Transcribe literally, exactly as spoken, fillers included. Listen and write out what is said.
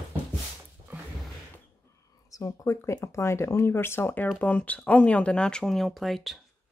So quickly apply the Universal Airbond only on the natural nail plate.